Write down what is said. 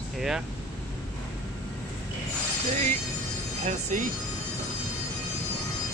Here. See. See.